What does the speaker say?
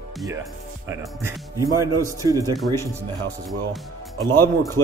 Yeah, I know. You might notice too the decorations in the house as well. A lot of them were collected.